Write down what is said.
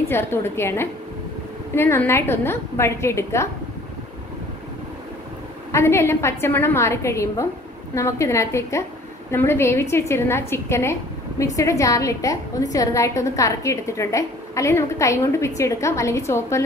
ചേർത്ത് കൊടുക്കുകയാണ്. പിന്നെ നന്നായിട്ടൊന്ന് വഴറ്റിയെടുക്കുക. അതിന്റെ എല്ലാം പച്ചമണം മാറിക്കഴിയുമ്പം നമുക്കിതിനകത്തേക്ക് നമ്മൾ വേവിച്ച് വെച്ചിരുന്ന ചിക്കനെ മിക്സിയുടെ ജാറിലിട്ട് ഒന്ന് ചെറുതായിട്ടൊന്ന് കറക്കി എടുത്തിട്ടുണ്ട്. അല്ലെങ്കിൽ നമുക്ക് കൈ കൊണ്ട് പിച്ചെടുക്കാം, അല്ലെങ്കിൽ ചോപ്പറിൽ.